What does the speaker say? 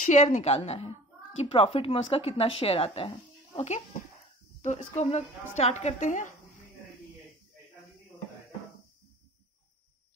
Share निकालना है कि प्रॉफिट में उसका कितना शेयर आता है। ओके, तो इसको हम लोग स्टार्ट करते हैं।